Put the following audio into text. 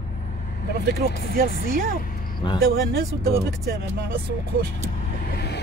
دابا في ذاك الوقت ديال الزيار داوها الناس وداوها بداك الثمن، ما سوقوش.